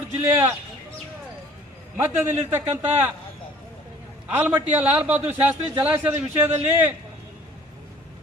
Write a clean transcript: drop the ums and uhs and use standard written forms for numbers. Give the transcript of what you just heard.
ಜಿಲ್ಲೆಯ ಮಧ್ಯದಲ್ಲಿರ್ತಕ್ಕಂಥ ಆಲ್ಮಟ್ಟಿಯ ಲಾಲ್ ಬಹದ್ದೂರ್ ಶಾಸ್ತ್ರಿ ಜಲಾಶಯದ ವಿಷಯದಲ್ಲಿ.